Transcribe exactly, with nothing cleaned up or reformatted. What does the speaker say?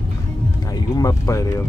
Aí uma parede.